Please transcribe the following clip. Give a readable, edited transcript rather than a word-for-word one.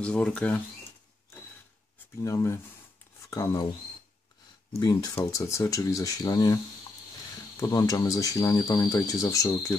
Zworkę wpinamy w kanał bind VCC, czyli zasilanie. Podłączamy zasilanie. Pamiętajcie zawsze o